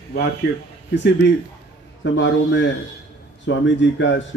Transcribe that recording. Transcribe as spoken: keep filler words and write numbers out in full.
वाक्य किसी भी समारोह में स्वामी जी का।